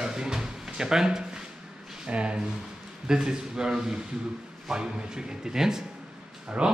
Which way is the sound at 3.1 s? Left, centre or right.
Centre.